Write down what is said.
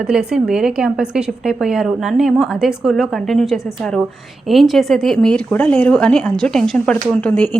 వదిలేసి వేరే క్యాంపస్కి షిఫ్ట్ అయిపోయారు. నన్నేమో అదే స్కూల్లో కంటిన్యూ చేసేసారు. ఏం చేసేది, మీరు కూడా లేరు అని అంజు టెన్షన్ పడుతూ ఉంటుంది.